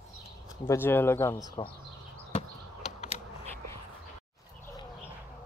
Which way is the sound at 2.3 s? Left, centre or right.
Left.